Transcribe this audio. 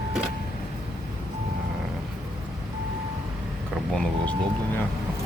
Карбонове оздоблення.